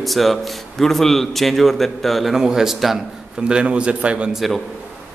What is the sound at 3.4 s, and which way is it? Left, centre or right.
Speech, centre.